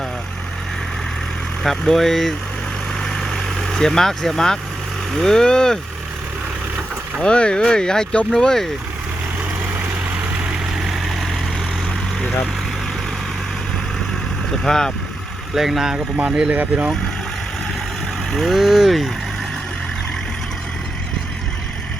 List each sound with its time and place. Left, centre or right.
1.6 s speech: centre
3.0 s vehicle: centre
5.1 s speech: centre
7.2 s speech: centre
10.8 s vehicle: centre
14.6 s speech: centre
15.5 s speech: centre
16.6 s speech: right
18.3 s speech: centre